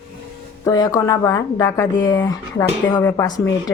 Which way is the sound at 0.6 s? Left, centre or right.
Centre.